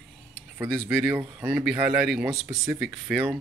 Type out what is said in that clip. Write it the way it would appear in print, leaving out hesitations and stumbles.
For this video, I'm going to be highlighting one specific film.